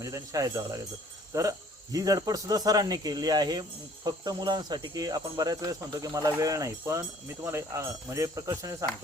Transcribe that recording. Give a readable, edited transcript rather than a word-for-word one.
म्हणजे त्यांनी शाळेत जावं लागायचं. तर ही धडपडसुद्धा सरांनी केली आहे फक्त मुलांसाठी, की आपण बऱ्याच वेळेस म्हणतो की मला वेळ नाही, पण मी तुम्हाला म्हणजे प्रकर्षाने सांगतो.